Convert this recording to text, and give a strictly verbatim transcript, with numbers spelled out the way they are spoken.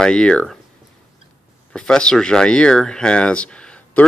Jair. Professor Jair has